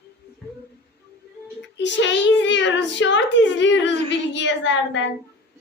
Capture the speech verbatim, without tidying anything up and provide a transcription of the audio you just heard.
Şey izliyoruz, short izliyoruz Bilgi Yazar'dan.